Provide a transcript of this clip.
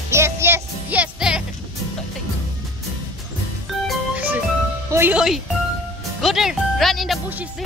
Yes, there. Hoy, hoy. Go there. Run in the bushes there.